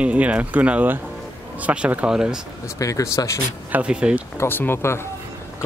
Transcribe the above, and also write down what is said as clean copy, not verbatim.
You know, granola, smashed avocados. It's been a good session. Healthy food. Got some upper.